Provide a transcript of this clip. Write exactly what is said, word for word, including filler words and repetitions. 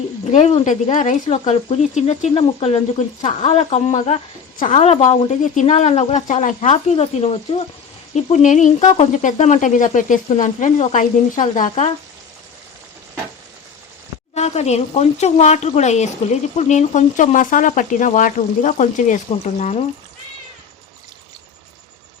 Gravy ఉంటుందిగా, రైస్లో కలుపుకుని చిన్న చిన్న ముక్కలు నంజుకుని చాలా కమ్మగా చాలా బాగుంటుంది. తినాలన్నా కూడా చాలా హ్యాపీగా తినవచ్చు. ఇప్పుడు నేను ఇంకా కొంచెం పెద్ద మంట మీద పెట్టేస్తున్నాను ఫ్రెండ్స్, ఒక ఐదు నిమిషాల దాకా దాకా నేను కొంచెం వాటర్ కూడా వేసుకోలేదు. ఇప్పుడు నేను కొంచెం మసాలా పట్టిన వాటర్ ఉందిగా, కొంచెం వేసుకుంటున్నాను.